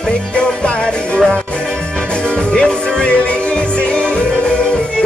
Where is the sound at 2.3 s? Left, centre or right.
Left.